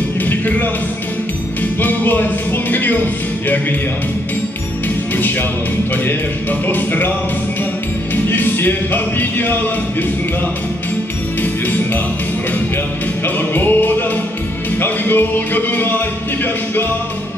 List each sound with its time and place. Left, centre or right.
0.2 s music: left
1.8 s speech: left
4.8 s music: left
6.7 s music: left
8.3 s music: left
13.2 s music: left